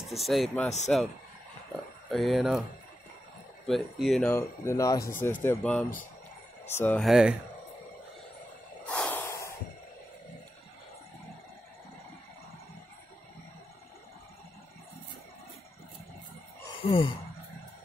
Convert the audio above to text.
To save myself, you know. But, you know, the narcissists, they're bums. So, hey.